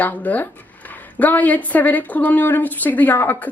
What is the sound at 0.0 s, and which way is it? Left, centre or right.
A woman's voice, left.